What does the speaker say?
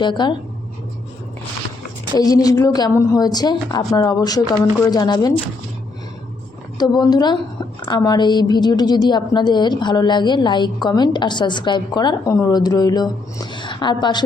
টাকার। এই জিনিসগুলো কেমন হয়েছে আপনারা অবশ্যই কমেন্ট করে জানাবেন। তো বন্ধুরা, আমার এই ভিডিওটি যদি আপনাদের ভালো লাগে, লাইক, কমেন্ট আর সাবস্ক্রাইব করার অনুরোধ রইল। আর পাশে।